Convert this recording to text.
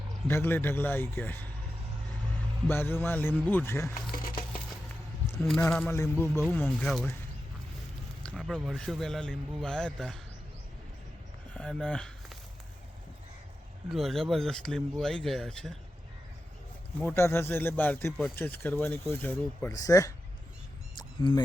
ઢગલે ઢગલા આવી ગયા છે. બાજુમાં લીંબુ છે. ઉનાળામાં લીંબુ બહુ મોંઘા હોય. આપણે વર્ષો પહેલાં લીંબુ વાયા હતા અને જો જબરજસ્ત લીંબુ આવી ગયા છે. મોટા થશે એટલે બહારથી પરચેજ કરવાની કોઈ જરૂર પડશે નહીં.